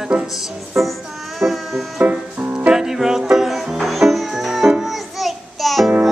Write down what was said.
Daddy wrote the music.